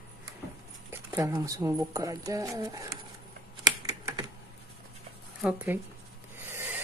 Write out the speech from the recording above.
Kita langsung buka aja. Oke.